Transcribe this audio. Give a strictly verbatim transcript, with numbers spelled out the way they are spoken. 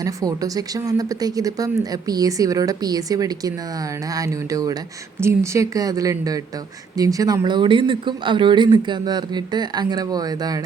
അങ്ങനെ photo section വന്നപ്പോഴത്തേക്ക് ഇതിപ്പം P S C, ഇവരോട് P S C പഠിക്കുന്നതാണ് അനുവിന്റെ കൂടെ. ജിൻഷയൊക്കെ അതിലുണ്ട് കേട്ടോ. ജിൻഷ നമ്മളോടെയും നിൽക്കും അവരോടെയും നിൽക്കാമെന്ന് പറഞ്ഞിട്ട് അങ്ങനെ പോയതാണ്.